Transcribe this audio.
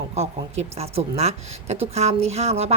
ของเก่าของเก็บสะสมนะจตุคามนี้500 บาท